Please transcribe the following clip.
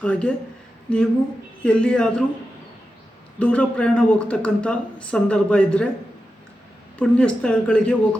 ಹಾಗೆ ನೀವು ಎಲ್ಲಿಯಾದರೂ ದೂರ ಪ್ರಯಾಣ ಹೋಗ್ತಕ್ಕಂಥ ಸಂದರ್ಭ ಇದ್ದರೆ, ಪುಣ್ಯ ಸ್ಥಳಗಳಿಗೆ.